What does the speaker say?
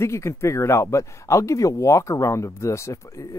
Think you can figure it out, but I'll give you a walk around of this. If